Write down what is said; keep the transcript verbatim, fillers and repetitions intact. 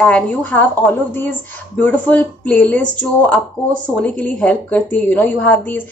And you have all of these beautiful playlist जो आपको सोने के लिए हेल्प करती है। You know you have these.